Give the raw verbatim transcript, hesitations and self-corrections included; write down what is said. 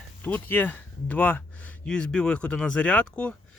Тут є два U S B виходи на зарядку.